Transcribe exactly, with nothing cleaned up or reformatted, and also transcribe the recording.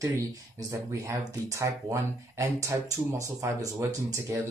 Three is that we have the type one and type two muscle fibers working together.